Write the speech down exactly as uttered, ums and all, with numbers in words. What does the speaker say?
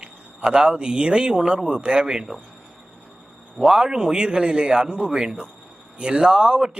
அதாவது இறை உணர்வு பெற வேண்டும். வாழும் உயிர்களிலே அன்பு வேண்டும். எல்லாவற்றிலும்.